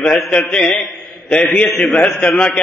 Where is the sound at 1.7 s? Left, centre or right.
Left.